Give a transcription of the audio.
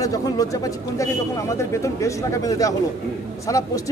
যখন লজ্জা পাচ্ছি কোন জায়গায়, যখন আমাদের বেতন 150 টাকা বেঁধে দেওয়া হলো সারা পশ্চিম।